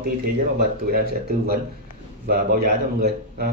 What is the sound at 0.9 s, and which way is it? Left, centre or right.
Speech, right.